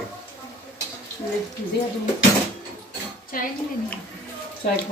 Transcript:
ले, दिया। चाय नहीं लेनी? चाय।